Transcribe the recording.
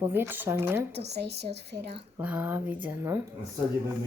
Powietrza, nie? Tutaj się otwiera. Aha, widzę, no.